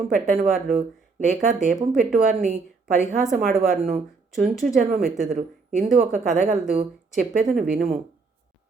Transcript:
పెట్టని వారు లేక దీపం పెట్టువారిని పరిహాసమాడువారును చుంచు జన్మమెత్తుదురు. ఇందు ఒక కథ గలదు, చెప్పెదను వినుము.